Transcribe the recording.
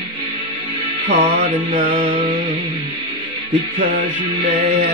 Hard enough, because you may.